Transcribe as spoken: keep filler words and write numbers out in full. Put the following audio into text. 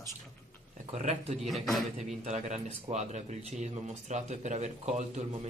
Soprattutto. È corretto dire che l'avete vinta la grande squadra per il cinismo mostrato e per aver colto il momento.